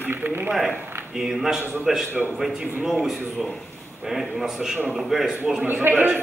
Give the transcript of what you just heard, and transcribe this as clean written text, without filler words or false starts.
И понимаем, и наша задача-то войти в новый сезон. Понимаете, у нас совершенно другая и сложная задача.